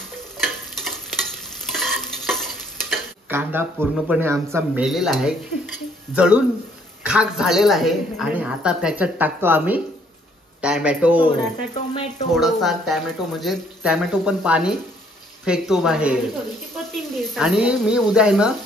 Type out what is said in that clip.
कांदा पूर्णपणे आमचा मेलेला आहे, जळून खाक झालेला आहे. आणि आता त्याच्यात टाकतो आम्ही टॅमॅटो, थोडासा टोमॅटो, थोडासा टॅमॅटो म्हणजे टॅमॅटो पण पाणी फेकतो बाहेर. थोडीशी कोथिंबीर. आणि मी उद्या आहे ना.